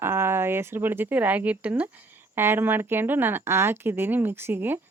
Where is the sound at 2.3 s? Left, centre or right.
Right.